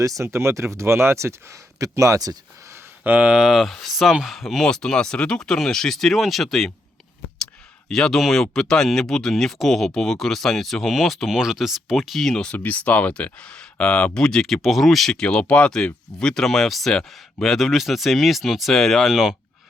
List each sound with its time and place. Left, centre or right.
0.0 s speech: right
3.0 s speech: right
3.3 s speech: centre
3.6 s speech: centre
4.6 s speech: centre
7.9 s speech: centre
12.5 s speech: left
14.4 s speech: centre
15.1 s speech: centre
19.1 s speech: centre